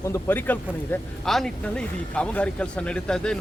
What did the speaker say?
ಒಂದು ಪರಿಕಲ್ಪನೆ ಇದೆ. ಆ ನಿಟ್ಟಿನಲ್ಲಿ ಇದು ಈ ಕಾಮಗಾರಿ ಕೆಲಸ ನಡೀತಾ ಇದೆ.